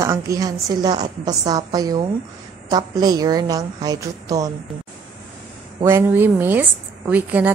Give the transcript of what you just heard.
Naangkihan sila at basa pa yung top layer ng hydroton. When we mist, we cannot